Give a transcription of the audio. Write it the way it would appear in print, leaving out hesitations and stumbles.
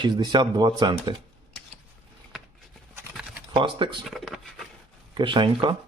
62 центи. Фастекс. Кишенька.